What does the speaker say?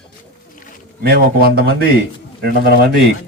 మేము ఒక 100 మంది, 200 మంది.